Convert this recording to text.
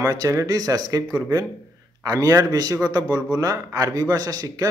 আমার চ্যানেলটি সাবস্ক্রাইব করবেন। আমি আর বেশি কথা বলবো না, আরবি ভাষা শিক্ষা।